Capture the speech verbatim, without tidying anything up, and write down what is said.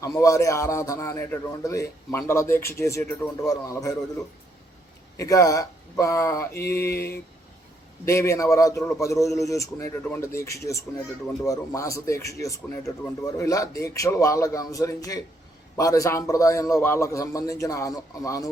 అమ్మవారి ఆరాధన అనేటటువంటిది మండల దీక్ష చేసేటటువంటి వారు నలభై రోజులు. ఇక ఈ దేవి నవరాత్రులు పది రోజులు చేసుకునేటటువంటి దీక్ష చేసుకునేటటువంటి వారు, మాస దీక్ష చేసుకునేటటువంటి వారు, ఇలా దీక్షలు వాళ్ళకు అనుసరించి వారి సాంప్రదాయంలో వాళ్ళకు సంబంధించిన అను అను.